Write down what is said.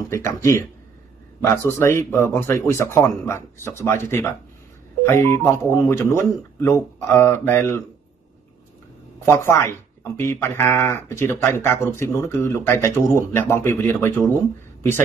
ប្រទេសកម្ពុជា។ បាទ សួស្តីបងស្រីអ៊ុយសាខន បាទ សុខសប្បាយជាទេ? បាទ ហើយបងប្អូនមួយចំនួនលោកដែលខ្វល់ខ្វាយអំពីបញ្ហាប្រជាធិបតេយ្យនិងការគោរពសិទ្ធិមនុស្ស គឺលោកតែងតែចូលរួមលះបង់ពេលវេលាដើម្បីចូលរួមពិសេស។